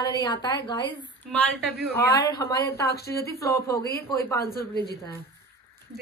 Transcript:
नहीं आता है गाइस। माल्टा भी हो गया। और हमारी अंताक्षरी जो थी फ्लॉप हो गई है, कोई 500 रुपये नहीं जीता है।